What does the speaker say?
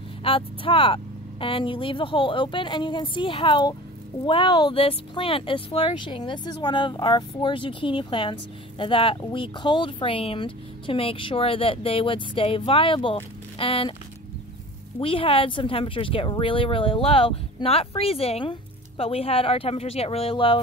At the top, and you leave the hole open, and you can see how well this plant is flourishing. This is one of our 4 zucchini plants that we cold framed to make sure that they would stay viable. And we had some temperatures get really, really low, not freezing, but we had our temperatures get really low.